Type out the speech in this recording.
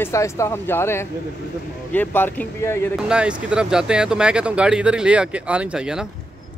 आहिस्ता आहिस्ता हम जा रहे हैं। ये पार्किंग भी है, ये देखना इसकी तरफ जाते हैं। तो मैं कहता हूँ गाड़ी इधर ही ले आके आनी चाहिए ना।